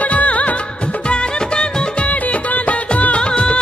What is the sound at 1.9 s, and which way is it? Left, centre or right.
Music, left.